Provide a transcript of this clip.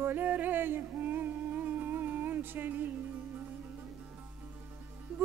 گل ریحون چنین.